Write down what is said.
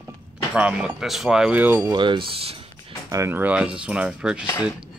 The problem with this flywheel was I didn't realize this when I purchased it.